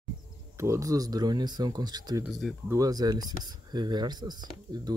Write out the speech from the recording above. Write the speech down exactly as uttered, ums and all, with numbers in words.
Todos os drones são constituídos de duas hélices reversas e duas.